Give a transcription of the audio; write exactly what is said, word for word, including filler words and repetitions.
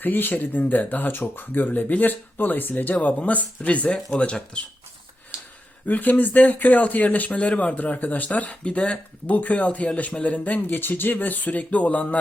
Kıyı şeridinde daha çok görülebilir. Dolayısıyla cevabımız Rize olacaktır. Ülkemizde köy altı yerleşmeleri vardır arkadaşlar. Bir de bu köy altı yerleşmelerinden geçici ve sürekli olanlar.